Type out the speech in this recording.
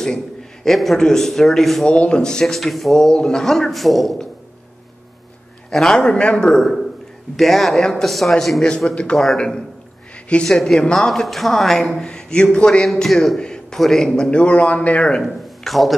It produced 30-fold and 60-fold and 100-fold. And I remember Dad emphasizing this with the garden. He said the amount of time you put into putting manure on there and cultivating.